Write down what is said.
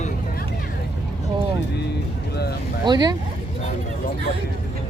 ও, ওই যে। লম্বা।